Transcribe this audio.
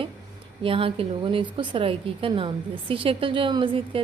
यहाँ के लोगों ने इसको सराइकी का नाम दिया। इसकी शक्ल जो है मज़ीद।